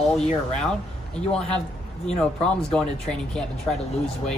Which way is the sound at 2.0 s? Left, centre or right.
Centre.